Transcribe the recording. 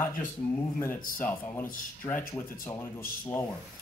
Not just movement itself. I want to stretch with it, so I want to go slower.